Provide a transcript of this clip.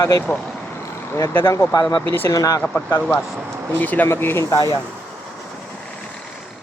Bagay po. Dinagdagan ko para mabilis sila nakakapagkarwas. Hindi sila maghihintayan.